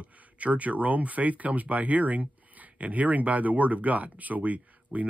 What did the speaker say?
church at Rome, faith comes by hearing, and hearing by the word of God. So we